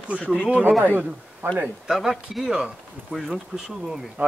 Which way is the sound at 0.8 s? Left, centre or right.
Right.